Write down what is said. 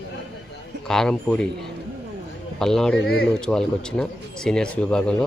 కారంపూడి పల్నాడు వీరుల ఉత్సవాలకు వచ్చిన సీనియర్స్ విభాగంలో.